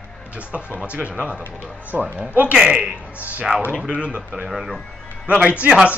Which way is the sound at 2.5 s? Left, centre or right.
Centre.